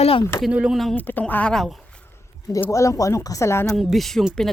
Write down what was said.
Alam, kinulong ng 7 araw. Hindi ko alam kung anong kasalanan bisyong pinag.